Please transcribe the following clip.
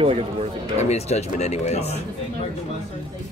Feel like it's worth it though. I mean, it's judgment anyways.